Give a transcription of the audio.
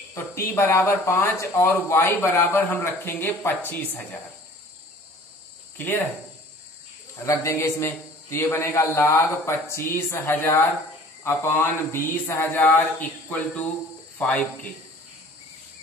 तो t बराबर 5 और y बराबर हम रखेंगे 25,000। क्लियर है, रख देंगे इसमें, तो ये बनेगा लाग 25,000 अपान 20,000 equal to 5K।